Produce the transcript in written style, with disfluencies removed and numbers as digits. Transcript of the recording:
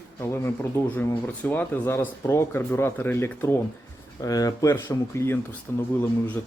Але ми продовжуємо працювати. Зараз про карбюратор Електрон. Першому клієнту встановили ми вже.